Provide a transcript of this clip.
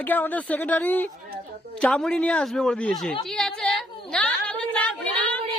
আমাদের সেক্রেটারি চামুড়ি নিয়ে আসবে বলে দিয়েছে। ঠিক আছে। না।